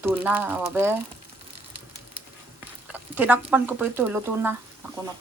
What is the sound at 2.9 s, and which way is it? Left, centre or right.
Speech, centre.